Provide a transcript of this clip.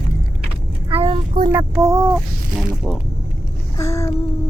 Alam ko na po. Ano po?